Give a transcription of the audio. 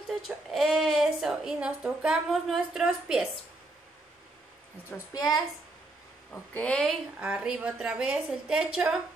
Techo, eso, y nos tocamos nuestros pies. Nuestros pies. Ok, arriba otra vez el techo.